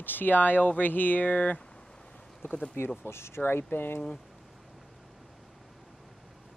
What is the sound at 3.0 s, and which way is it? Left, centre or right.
Speech, left.